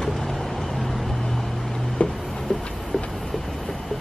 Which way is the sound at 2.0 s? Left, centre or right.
Left.